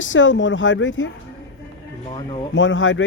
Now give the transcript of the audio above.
Sell monohydrate here? Mono. Monohydrate.